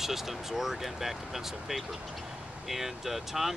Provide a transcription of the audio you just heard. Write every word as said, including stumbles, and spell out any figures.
Systems or again back to pencil paper. And uh, Tom